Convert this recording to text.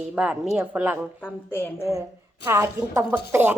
บ้านเมียฝรั่ง ตำแตง เออ ถ้ากินตำบักแตง